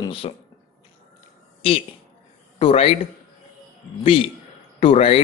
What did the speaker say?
A. To ride. B. To ride.